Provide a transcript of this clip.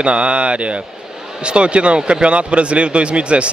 Na área. Estou aqui no Campeonato Brasileiro 2017.